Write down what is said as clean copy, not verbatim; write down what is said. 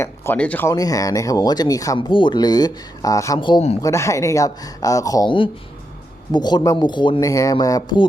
ก่อนที่จะเข้าเนื้อหานะครับผมก็จะมีคำพูดหรือ คำคมก็ได้นะครับของ บุคคลบางบุคคลนะฮะมาพูด